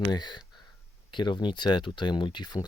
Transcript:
Kierownicę tutaj multifunkcyjną.